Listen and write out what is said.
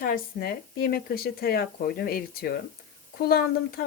İçerisine bir yemek kaşığı tereyağı koydum ve eritiyorum. Kullandığım